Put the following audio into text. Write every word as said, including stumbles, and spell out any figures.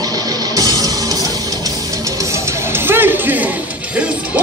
Making his